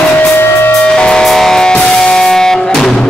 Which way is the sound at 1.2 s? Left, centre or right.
Centre.